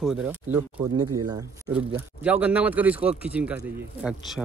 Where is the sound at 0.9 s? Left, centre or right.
Right.